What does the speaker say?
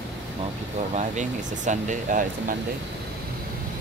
More people arriving. It's a Sunday. It's a Monday.